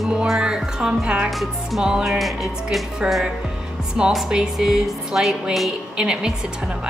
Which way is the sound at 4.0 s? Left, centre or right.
Centre.